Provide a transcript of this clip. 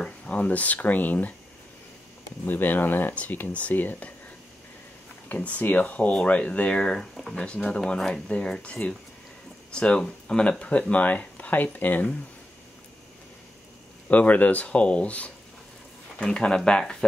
On the screen. Move in on that so you can see it. You can see a hole right there, and there's another one right there too. So I'm going to put my pipe in over those holes and kind of backfill.